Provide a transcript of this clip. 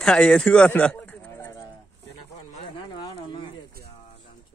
எதுக்கு வந்தா?